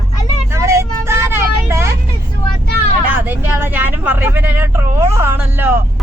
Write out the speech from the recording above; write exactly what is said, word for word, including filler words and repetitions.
നമ്മൾ എത്താനായിട്ടുണ്ട്. എടാ, അതന്നെയാണോ ഞാനും പറയുമ്പോ ട്രോളും ആണല്ലോ.